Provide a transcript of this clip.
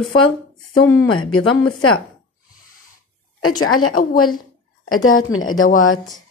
تلفظ ثم بضم الثاء. أجي على أول أداة من أدوات.